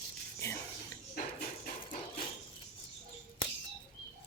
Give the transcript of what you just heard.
Yan.